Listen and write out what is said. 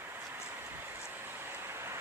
(no speech)